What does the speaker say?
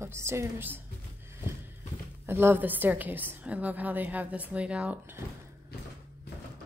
Upstairs. I love the staircase. I love how they have this laid out.